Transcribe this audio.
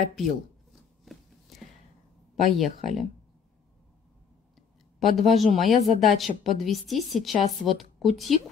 Пил. Поехали. Подвожу. Моя задача подвести сейчас вот кутикулу.